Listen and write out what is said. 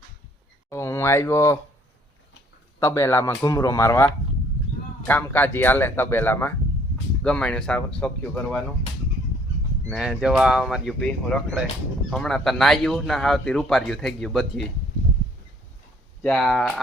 તો હું આવ્યો તબેલામાં ઘુમરો મારવા. કામકાજી હાલે તબેલામાં, ગમાણ્યું સાફ ચોખ્ખું કરવાનું. ને જવા અમારી ભીહું રખડે. હમણાં તો નાયું ના આવતી રૂપાર્યું થઈ ગયું બધું. જ્યાં.